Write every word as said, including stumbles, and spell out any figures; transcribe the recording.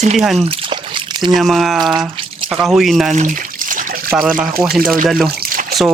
Sindihan sa niya mga kakahuinan para makakuha sin dalo-dalo. So.